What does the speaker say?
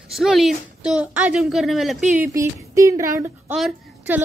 स्नोलिन। तो आज हम करने वाले PvP 3 round और चलो।